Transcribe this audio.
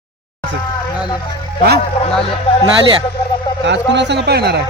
हा, नाल्या. आज कुणा संग पाहणार आहे?